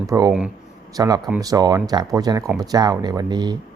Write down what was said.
พระองค์สำหรับคำสอนจากพระวจนะของพระเจ้าในวันนี้